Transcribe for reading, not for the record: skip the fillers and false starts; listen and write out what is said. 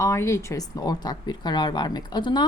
Aile içerisinde ortak bir karar vermek adına.